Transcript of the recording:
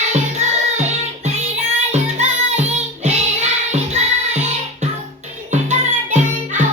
You going? Where are you going? Where are you going? Out in the garden.